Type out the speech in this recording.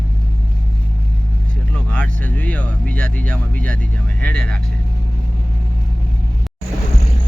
કેટલો ઘાટ છે જોઈએ હવે. બીજા ત્રીજામાં હેડે રાખશે.